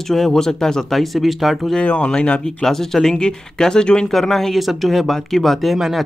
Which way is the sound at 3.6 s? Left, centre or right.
Left.